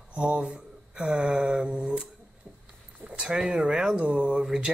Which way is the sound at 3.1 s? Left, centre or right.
Right.